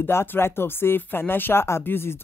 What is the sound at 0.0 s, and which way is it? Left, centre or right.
Speech, left.